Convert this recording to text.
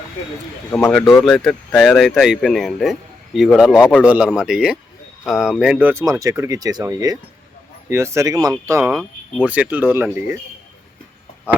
ఇంకా మనకి డోర్లు అయితే తయారైతే అయిపోయినాయండి. ఇవి కూడా లోపల డోర్లు అనమాట. ఇవి మెయిన్ డోర్స్ మనం చెక్కుడికి ఇచ్చేసాం. ఇవి వచ్చేసరికి మొత్తం 3 సెట్లు డోర్లు అండి. ఇవి.